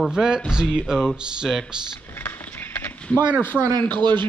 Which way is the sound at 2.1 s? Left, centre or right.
Left.